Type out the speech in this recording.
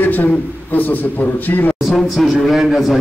Srečen, ko so se poročila sonce življenja za.